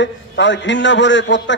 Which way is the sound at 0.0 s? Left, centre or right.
Left.